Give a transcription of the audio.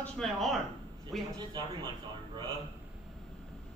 Touched my arm. She touches everyone's arm, bro.